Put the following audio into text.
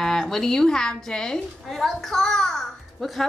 What do you have, Jay? A car. What color?